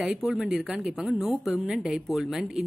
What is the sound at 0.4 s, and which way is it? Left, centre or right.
A woman's voice, centre.